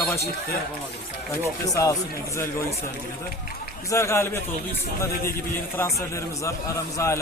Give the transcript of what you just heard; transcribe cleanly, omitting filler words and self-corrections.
Baş gitti. Rakip de sağ olsun güzel bir oyun sergiledi. Güzel galibiyet oldu. Yusuf'un da dediği gibi yeni transferlerimiz var. Aramıza hala.